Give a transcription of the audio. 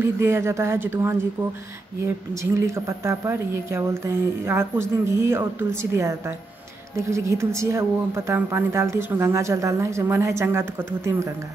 भी दिया जाता है जितवाहन जी को ये झिंगली का पत्ता पर, ये क्या बोलते हैं, उस दिन घी और तुलसी दिया जाता है। देख लीजिए घी तुलसी है वो हम पत्ता में पानी डालती है, उसमें गंगा जल डालना है। मन है चंगा तो कथौती में गंगा।